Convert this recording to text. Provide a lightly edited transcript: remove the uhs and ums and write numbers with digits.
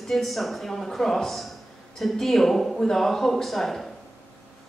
Did something on the cross to deal with our Hulk side.